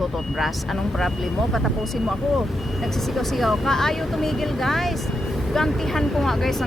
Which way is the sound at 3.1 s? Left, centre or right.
Centre.